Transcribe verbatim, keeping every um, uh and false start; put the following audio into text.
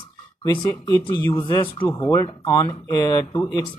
which it uses to hold on uh, to its.